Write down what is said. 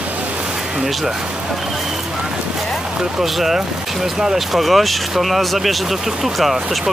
Nieźle. Tylko że musimy znaleźć kogoś, kto nas zabierze do tuktuka. Ktoś powie,